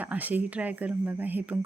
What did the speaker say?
असेही ट्राय करून बघा, हे पण.